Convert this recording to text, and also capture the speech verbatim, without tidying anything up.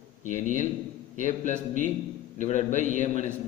எனில் A plus B divided by A minus.